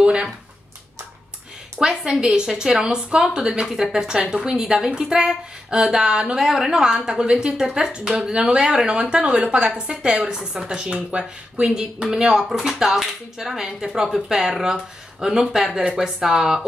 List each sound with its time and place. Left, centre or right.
0.0 s speech: right
1.8 s a woman's voice: centre
3.6 s a woman's voice: centre